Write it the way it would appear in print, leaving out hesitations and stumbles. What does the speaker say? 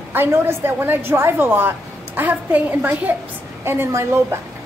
I noticed that when I drive a lot, I have pain in my hips and in my low back.